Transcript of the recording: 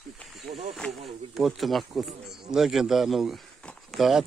Potomak od legendarnog tate.